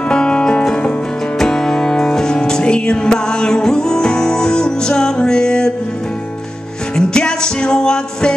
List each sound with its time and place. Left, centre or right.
0.1 s music: centre
7.0 s music: centre